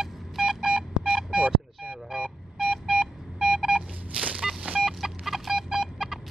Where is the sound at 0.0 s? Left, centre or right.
Centre.